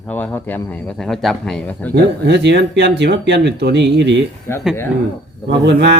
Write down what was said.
เขาว่าเขาแถมให้ว่าซั่นเขาจับให้ว่าซั่น เฮ้ยสิมันเปลี่ยนสิมาเปลี่ยนเป็นตัวนี้อีหลี ครับแล้ว ว่าเพิ่นว่า